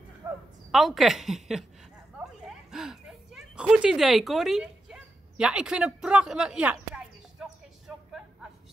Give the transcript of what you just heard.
Oké. Nou, mooi hè? Weet je? Goed idee, Corrie. Ja, ik vind het prachtig. Maar, ja. Kan je stok in stoppen. Als je